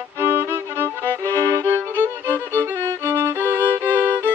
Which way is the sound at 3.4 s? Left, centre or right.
Right.